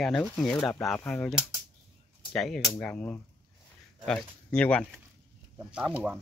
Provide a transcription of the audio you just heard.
Ra nước nhiễu đạp đạp ha cô chú. Chảy ròng ròng luôn. Rồi, nhiêu hoành? 180 hoành.